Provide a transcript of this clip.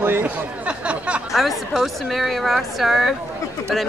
I was supposed to marry a rock star, but I